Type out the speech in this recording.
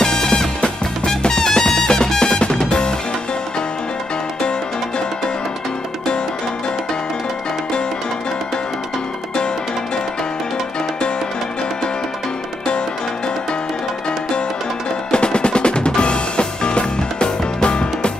(no speech)